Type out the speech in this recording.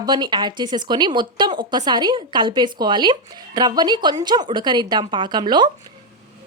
రవ్వని యాడ్ చేసేసుకొని మొత్తం ఒక్కసారి కలిపేసుకోవాలి. రవ్వని కొంచెం ఉడకనిద్దాం పాకంలో.